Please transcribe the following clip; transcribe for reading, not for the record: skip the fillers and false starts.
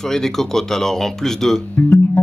Ferai des cocottes. Alors en plus de.